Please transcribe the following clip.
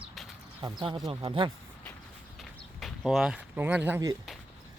ขามทางครับพี่น้องขามทาง เพราะว่าโรงงานอยู่ทางพี่